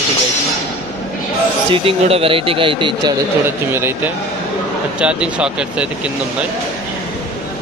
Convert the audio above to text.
Seating కూడా వెరైటీగా అయితే ఇచ్చాడు, చూడొచ్చు మీరైతే. ఛార్జింగ్ సాకెట్స్ అయితే కింద ఉన్నాయి.